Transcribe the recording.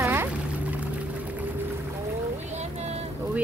Ha? Uwi na. Uwi.